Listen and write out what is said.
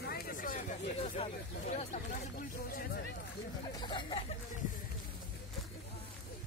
Знаете, что это? Серьезно, она же будет получаться.